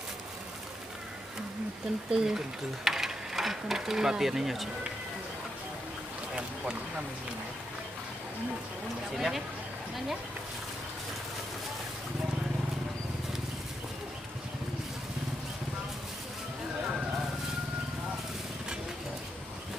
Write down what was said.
1,4 cân. 1,4 cân. Bao tiền đấy nhỉ chị? Em còn đúng 50.000 đấy. Xin nhé. Nhé.